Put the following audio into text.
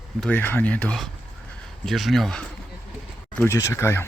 Dojechanie do Dzierżoniowa. Ludzie czekają.